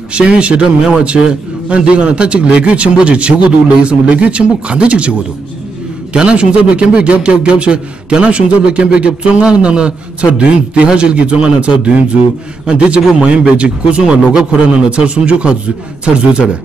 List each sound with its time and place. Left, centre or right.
0.1 s a man's voice: right
1.7 s a man's voice: right